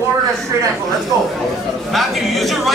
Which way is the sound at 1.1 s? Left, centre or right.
Right.